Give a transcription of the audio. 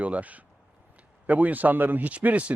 Ve bu insanların hiçbirisinin